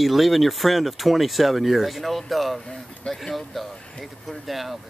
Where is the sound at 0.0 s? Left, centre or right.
Centre.